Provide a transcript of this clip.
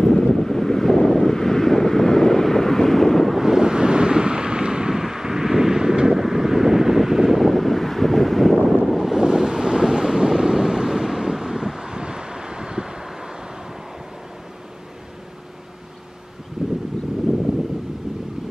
(no speech)